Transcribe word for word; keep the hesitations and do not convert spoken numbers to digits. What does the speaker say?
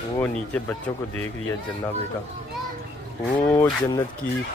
वो नीचे बच्चों को देख रही है जन्ना बेटा, वो जन्नत की।